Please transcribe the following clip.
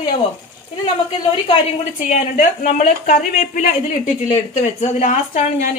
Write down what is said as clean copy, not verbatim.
അറിയാവോ? ഇനി നമുക്കിതിൽ ഒരു കാര്യം കൂടി ചെയ്യാനുണ്ട്. നമ്മൾ കറിവേപ്പില ഇതിൽ ഇട്ടിട്ടില്ല, എടുത്ത് വെച്ചത്. അത് ലാസ്റ്റാണ് ഞാൻ.